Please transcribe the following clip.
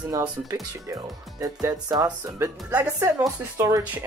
An awesome picture though. That's awesome. But like I said, mostly storage.